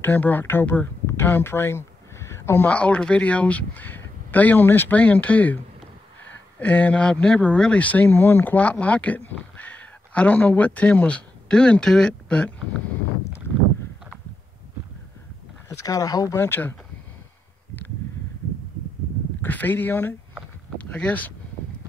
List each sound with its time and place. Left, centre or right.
0.0 s speech: left
1.0 s a sound: left
2.6 s speech: centre
6.6 s speech: left
15.7 s speech: left
16.3 s speech: left
19.4 s speech: left